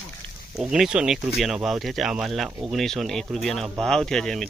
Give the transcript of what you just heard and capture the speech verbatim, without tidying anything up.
ઓગણીસો ને એક રૂપિયાનો ભાવ થયા છે. આ માલના ઓગણીસો ને એક રૂપિયાના ભાવ થયા છે.